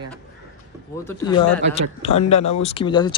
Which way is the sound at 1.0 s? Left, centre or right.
Centre.